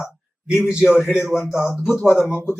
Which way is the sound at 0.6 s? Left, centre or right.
Centre.